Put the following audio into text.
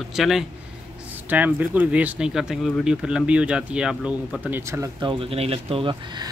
चलें, टाइम बिल्कुल वेस्ट नहीं करते क्योंकि वीडियो फिर लंबी हो जाती है, आप लोगों को पता नहीं अच्छा लगता होगा कि नहीं लगता होगा।